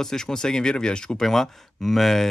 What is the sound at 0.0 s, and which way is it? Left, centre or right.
Speech, centre.